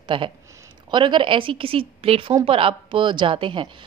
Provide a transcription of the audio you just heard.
है। और अगर ऐसी किसी प्लेटफॉर्म पर आप जाते हैं।